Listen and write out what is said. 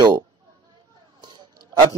আপনি।